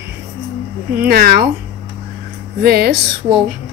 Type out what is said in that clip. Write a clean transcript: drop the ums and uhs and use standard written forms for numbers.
Now, this will